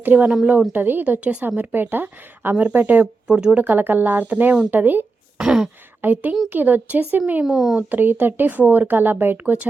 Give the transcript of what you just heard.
త్రివనంలో ఉంటుంది. ఇది వచ్చేసి అమీర్పేట. అమీర్పేట ఎప్పుడు చూడ కలకల్లాడుతూనే ఉంటుంది. I think ఇది వచ్చేసి మేము 3:30 4కి అలా బయటకు వచ్చాము.